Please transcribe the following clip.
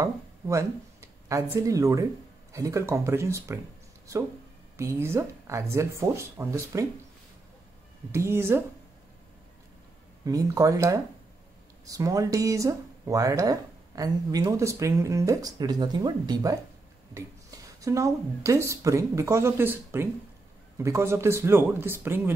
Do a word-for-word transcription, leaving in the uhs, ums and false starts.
One axially loaded helical compression spring. So P is a axial force on the spring, D is a mean coil dia, small d is a wire dia, and we know the spring index, it is nothing but D by D. So now this spring, because of this spring, because of this load, this spring will